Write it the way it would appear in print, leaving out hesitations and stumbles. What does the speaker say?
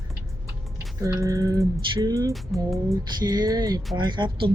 เติมชื่อโอเค ไปครับตรง